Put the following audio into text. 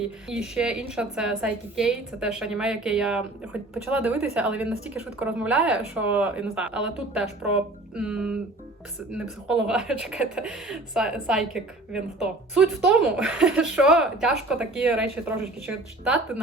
І ще інша — це Saiki K, це теж аніме, яке я хоч почала дивитися, але він настільки швидко розмовляє, що я не знаю. Але тут теж про не психолога, чекайте, psychic він хто. Суть в тому, що тяжко такі речі трошечки читати.